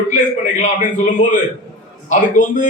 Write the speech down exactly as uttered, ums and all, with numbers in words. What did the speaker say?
Utilise பண்ணிக்கலாம் அப்படின்னு சொல்லும்போது அதுக்கு வந்து.